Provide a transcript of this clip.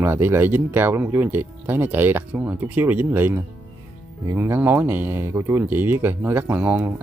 Là tỷ lệ dính cao lắm cô chú anh chị. Thấy nó chạy đặt xuống là chút xíu là dính liền nè. Thì con rắn mối này cô chú anh chị biết rồi, nó rất là ngon luôn.